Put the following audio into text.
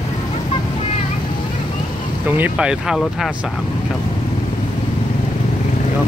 ตรงนี้ไปท่ารถ53ครับ ก็